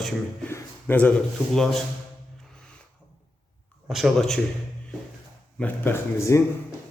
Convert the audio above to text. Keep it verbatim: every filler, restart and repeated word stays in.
Kimi nəzərdə tutublar. Aşağıdakı mətbəximizin.